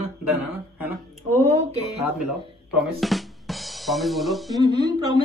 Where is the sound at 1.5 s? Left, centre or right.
Centre.